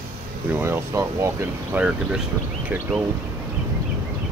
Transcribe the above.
Anyway, I'll start walking. Air conditioner kicked on.